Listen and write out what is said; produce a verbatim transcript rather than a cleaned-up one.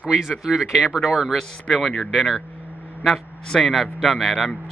Squeeze it through the camper door and risk spilling your dinner. Not saying I've done that. I'm